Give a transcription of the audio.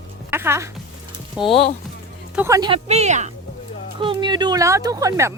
นะคะโหทุกคน happy อ่ะ คือมิวดูแล้วทุกคนแบบ